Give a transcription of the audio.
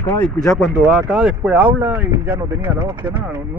Y ya cuando va acá después habla y ya no tenía la hostia, nada.